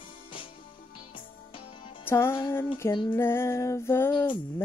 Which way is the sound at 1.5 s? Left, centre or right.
Centre.